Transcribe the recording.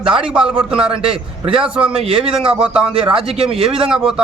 దాడికి పాల్పడుతున్నారంటే ప్రజాస్వామ్యం ఏ విధంగా పోతా ఉంది, రాజకీయం ఏ విధంగా పోతా.